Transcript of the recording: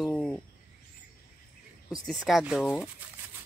Os discador.